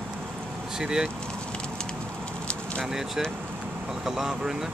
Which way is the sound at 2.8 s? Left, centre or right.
Centre.